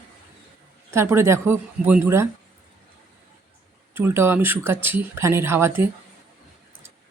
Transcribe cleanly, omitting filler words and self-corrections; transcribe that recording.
তারপরে দেখো বন্ধুরা, চুলটাও আমি শুকাচ্ছি ফ্যানের হাওয়াতে।